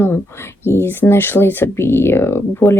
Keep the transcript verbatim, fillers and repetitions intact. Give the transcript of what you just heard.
Ну, і знайшли собі.